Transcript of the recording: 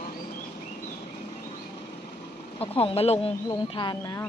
เอาของมาลงทานนะ